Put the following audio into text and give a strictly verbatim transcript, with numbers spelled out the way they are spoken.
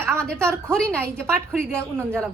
আমাদের তো আর খড়ি নাই যে পাট খড়ি দিয়ে উনুন জ্বালাবো।